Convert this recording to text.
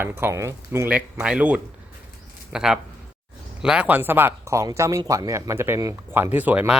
ของลุงเล็กไม้รูด นะครับ และขวัญสะบักของเจ้ามิ่งขวัญเนี่ยมันจะเป็นขวัญที่สวยมาก